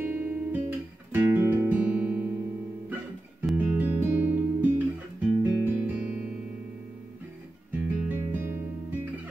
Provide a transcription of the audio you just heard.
(no speech)